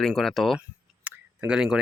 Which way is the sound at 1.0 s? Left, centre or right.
Right.